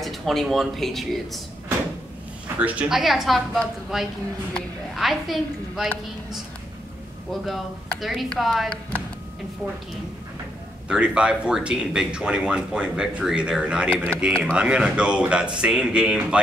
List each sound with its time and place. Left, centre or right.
0.0 s speech: centre
2.4 s a sound: centre
2.9 s a woman's voice: centre
7.2 s speech: centre
10.9 s speech: centre